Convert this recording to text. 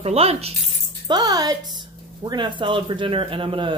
For lunch, but we're gonna have salad for dinner, and I'm gonna